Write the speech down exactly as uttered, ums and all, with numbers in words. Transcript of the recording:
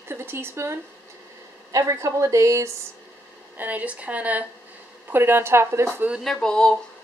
Of a teaspoon every couple of days, and I just kinda put it on top of their food in their bowl.